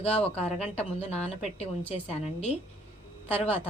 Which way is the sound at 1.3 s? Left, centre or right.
Left.